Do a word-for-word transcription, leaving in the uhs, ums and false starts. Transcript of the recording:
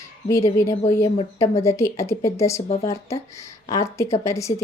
మీరు వినబోయే మొట్టమొదటి అతిపెద్ద శుభవార్త ఆర్థిక పరిస్థితి.